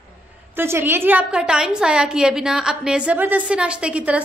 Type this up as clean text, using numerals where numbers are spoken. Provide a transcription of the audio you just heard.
तो चलिए जी, आपका टाइम ज़ाया किए बिना अपने ज़बरदस्त से नाश्ते की तरफ।